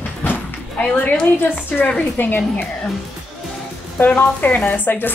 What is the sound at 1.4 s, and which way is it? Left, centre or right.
Speech, left.